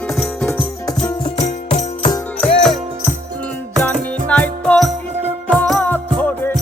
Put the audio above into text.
জানি নাই তো ইট পাথরে।